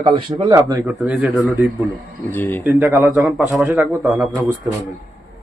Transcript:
Collection করলে আপনার করতে হবে। এই যে এটা হলো ডিপ ব্লু। জি। তিনটা কালার যখন পাশাপাশি রাখবো তখন আপনারা বুঝতে পারবেন।